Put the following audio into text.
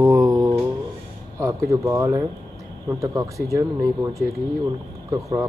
तो आपके जो बाल हैं उन तक ऑक्सीजन नहीं पहुंचेगी, उनका खुराक।